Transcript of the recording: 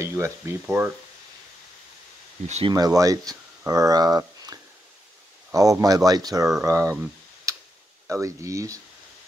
USB port. You see my lights are, all of my lights are LEDs.